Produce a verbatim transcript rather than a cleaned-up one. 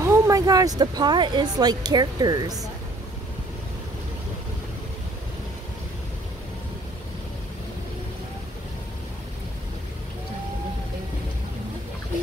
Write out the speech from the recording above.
Oh my gosh, the pot is like characters.